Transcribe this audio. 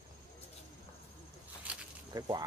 Cái quả.